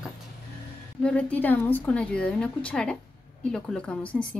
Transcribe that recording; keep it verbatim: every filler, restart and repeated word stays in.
Lo retiramos con ayuda de una cuchara y lo colocamos encima.